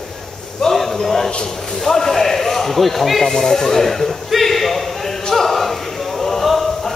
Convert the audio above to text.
すごいカウンターもらえそうだね。